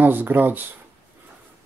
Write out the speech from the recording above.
Градусов.